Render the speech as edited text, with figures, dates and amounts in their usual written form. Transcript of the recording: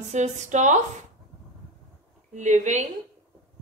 Consist of living.